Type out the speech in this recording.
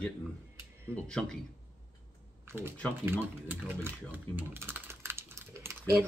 Getting a little chunky. A little chunky monkey. They call me chunky monkey. It